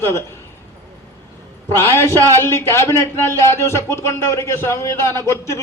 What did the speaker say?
ಪ್ರಾಯಶಃ ಅಲ್ಲಿ ಕ್ಯಾಬಿನೆಟ್ನಲ್ಲಿ ಆ ದಿವಸ ಕೂತ್ಕೊಂಡವರಿಗೆ ಸಂವಿಧಾನ ಗೊತ್ತಿರಲಿಲ್ಲ.